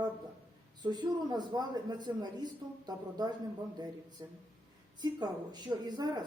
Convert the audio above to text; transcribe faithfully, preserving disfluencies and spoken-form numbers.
Правда, Сосюру назвали націоналістом та продажним бандерівцем. Цікаво, що і зараз.